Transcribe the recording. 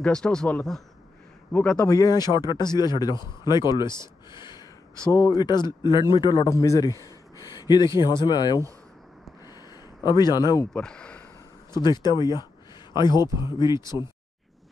Guest house वाला था, वो कहता भैया यहाँ शॉर्टकट है, सीधा चढ़ जाओ, like always. So it has led me to lot of misery. ये देखिए यहाँ से मैं आया हूँ, अभी जाना है ऊपर, तो देखते हैं भैया, I hope we reach soon.